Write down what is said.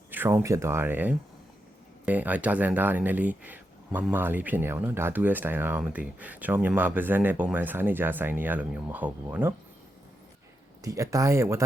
Strong ဖြစ်သွားတယ်အဲကြာဆံသားကနည်းနည်းလေးမမာလေးဖြစ်နေအောင်နော်ဒါသူ့ရဲ့ style လားမသိဘူး။ကျွန်တော်မြန်မာပါးစပ်နဲ့ပုံမှန်စားနေကျဆိုင်နေရလိုမျိုးမဟုတ်ဘူးပေါ့နော်ဒီအသားရဲ့ဝက်။